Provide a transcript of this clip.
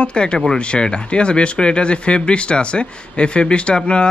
চমৎকার একটা polo T shirt এটা, ঠিক আছে। বিশেষ করে এটা যে ফেব্রিক্সটা আছে, এই ফেব্রিক্সটা আপনারা